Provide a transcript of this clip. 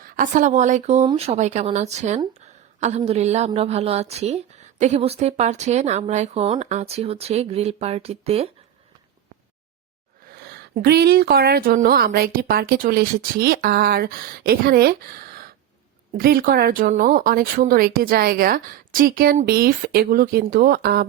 আসসালামু আলাইকুম, সবাই কেমন আছেন? আলহামদুলিল্লাহ, আমরা ভালো আছি। দেখে বুঝতেই পারছেন আমরা এখন আছি হচ্ছে গ্রিল পার্টিতে। গ্রিল করার জন্য আমরা একটি পার্কে চলে এসেছি, আর এখানে গ্রিল করার জন্য অনেক সুন্দর একটি জায়গা। চিকেন, বিফ এগুলো কিন্তু।